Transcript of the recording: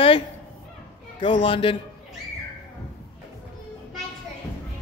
Go London.